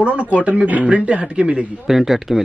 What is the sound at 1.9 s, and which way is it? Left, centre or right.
Speech, centre.